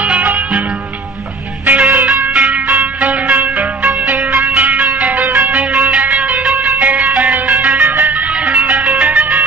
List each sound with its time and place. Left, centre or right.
0.0 s music: right
1.7 s music: right